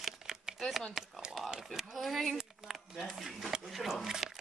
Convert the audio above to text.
This one took a lot of food coloring. Messy. Look at them.